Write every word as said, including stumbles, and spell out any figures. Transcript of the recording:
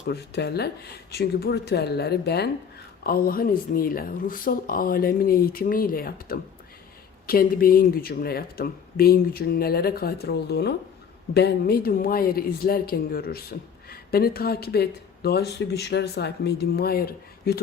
Bu ritüeller. Çünkü bu ritüelleri ben Allah'ın izniyle, ruhsal alemin eğitimiyle yaptım. Kendi beyin gücümle yaptım. Beyin gücünün nelere kadir olduğunu ben Medium Mayer'i izlerken görürsün. Beni takip et. Doğaüstü güçlere sahip Medium Mayer YouTube.